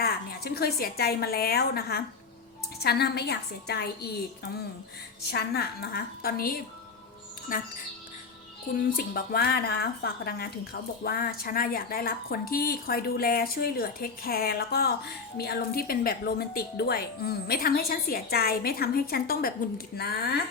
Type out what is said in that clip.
าบเนี่ย ฉันเคยเสียใจมาแล้วนะคะ ฉันน่ะไม่อยากเสียใจอีกฉันน่ะนะคะ ตอนนี้ นะ คุณสิงห์บอกว่านะฝากพลังงานถึงเขาบอกว่าฉันน่ะอยากได้รับคนที่คอยดูแลช่วยเหลือ take care แล้วก็มีอารมณ์ที่เป็นแบบโรแมนติกด้วยไม่ทำให้ฉันเสียใจ ไม่ทำให้ฉันต้องแบบหงุดหงิดนะ